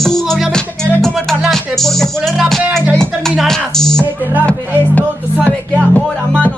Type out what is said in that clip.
Tú obviamente que eres como el parlante, porque por el rapea y ahí terminarás. Este rapper es tonto, sabe que ahora, mano,